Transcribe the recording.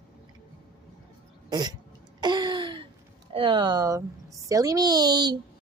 Oh, silly me.